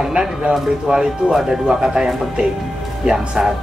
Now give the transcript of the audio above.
Karena di dalam ritual itu ada dua kata yang penting yang saat